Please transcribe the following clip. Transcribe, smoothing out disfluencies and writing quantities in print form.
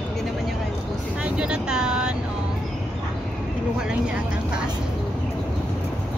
Hindi naman niya kaya ubusin. Hi, Jonathan. Oh. Kinuha lang niya ata ang taas.